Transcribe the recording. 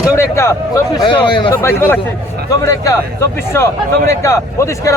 24 2400, 24 2400, 24 25।